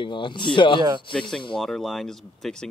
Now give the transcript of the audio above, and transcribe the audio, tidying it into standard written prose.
On stuff. Yeah. Fixing water lines, fixing